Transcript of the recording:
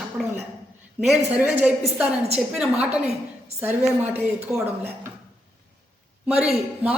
చెప్పడంలే. నేను సర్వే చేయిస్తానని చెప్పిన మాటని సర్వే మాట ఎత్తుకోవడంలే. మరి మా.